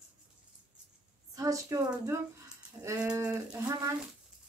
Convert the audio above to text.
Saç gördüm. Hemen.